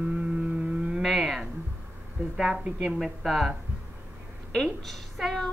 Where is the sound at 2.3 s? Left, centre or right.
Centre.